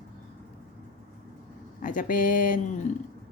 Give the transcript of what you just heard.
อาจจะเป็น